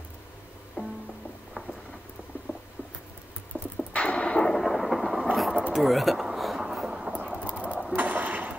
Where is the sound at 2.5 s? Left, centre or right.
Right.